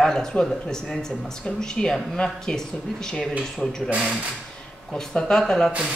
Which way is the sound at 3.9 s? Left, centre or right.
Centre.